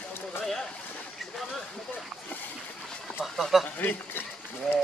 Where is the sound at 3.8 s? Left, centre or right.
Left.